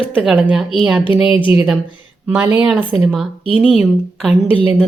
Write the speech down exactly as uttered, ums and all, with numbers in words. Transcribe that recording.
കളഞ്ഞ ഈ അഭിനയ ജീവിതം മലയാള സിനിമ ഇനിയും കണ്ടില്ലെന്ന്.